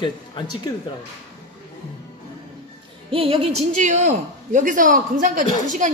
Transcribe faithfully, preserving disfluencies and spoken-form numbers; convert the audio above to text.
안 찍게 되더라고요. 예, 여긴 진주요. 여기서 금산까지 두 시간.